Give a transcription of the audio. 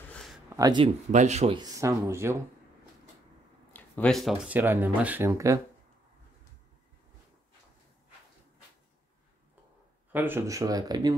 Один большой санузел. Вестал стиральная машинка. Хорошая душевая кабинка.